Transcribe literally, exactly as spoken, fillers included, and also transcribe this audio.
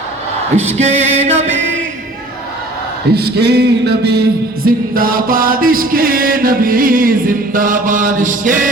ইশকে নবী, ইশকে নবী জিন্দাবাদ, ইশকে নবী জিন্দাবাদ, ইশকে।